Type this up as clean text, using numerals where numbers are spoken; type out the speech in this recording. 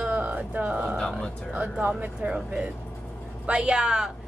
Odometer. Odometer of it. But yeah.